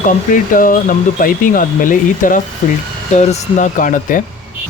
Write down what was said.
Complete ನಮ್ಮದು piping ಆದಮೇಲೆ ಈ ಥರ ಫಿಲ್ಟರ್ಸ್ನ ಕಾಣುತ್ತೆ.